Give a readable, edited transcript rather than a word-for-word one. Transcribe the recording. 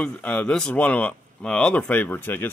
This is one of my other favorite tickets.